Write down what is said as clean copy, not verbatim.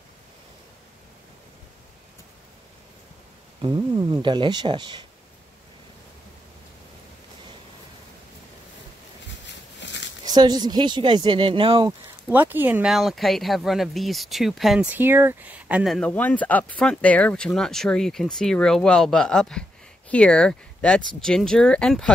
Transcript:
Mmm, delicious. So just in case you guys didn't know, Lucky and Malachite have one of these two pens here, and then the ones up front there, which I'm not sure you can see real well, but up here, that's Ginger and